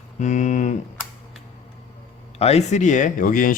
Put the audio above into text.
i3에 여기엔.